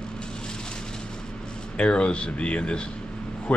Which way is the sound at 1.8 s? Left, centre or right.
Left.